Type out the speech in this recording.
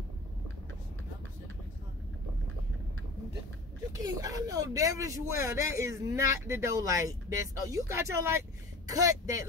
The King, I know devilish well that is not the door light. That's, oh, you got your light. Cut that.